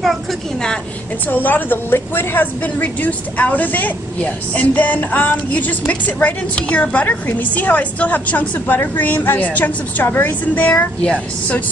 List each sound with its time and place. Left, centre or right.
0.0 s a woman's voice: centre
1.2 s a woman's voice: left